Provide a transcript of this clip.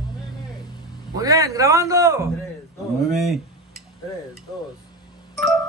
Muy bien, grabando. 3, 2, 3, 2.